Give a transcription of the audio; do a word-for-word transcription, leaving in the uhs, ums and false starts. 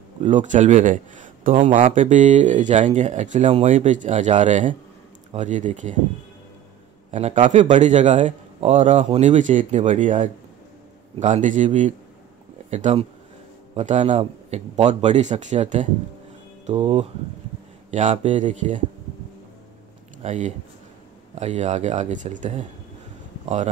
लोग चल भी रहे, तो हम वहाँ पे भी जाएंगे। एक्चुअली हम वहीं पे जा रहे हैं। और ये देखिए है ना, काफ़ी बड़ी जगह है और होनी भी चाहिए इतनी बड़ी। आज गांधी जी भी एकदम पता है ना, एक बहुत बड़ी शख्सियत है। तो यहाँ पे देखिए, आइए आइए आगे आगे चलते हैं। और।